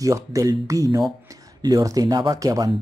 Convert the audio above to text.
Dios del vino, le ordenaba que